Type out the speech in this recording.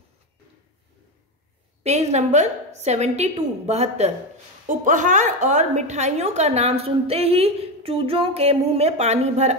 Page number 72, 72। उपहार और मिठाइयों का नाम सुनते ही चूजों के मुंह में पानी भर।